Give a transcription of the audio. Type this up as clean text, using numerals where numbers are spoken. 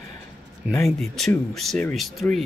92 Series 3.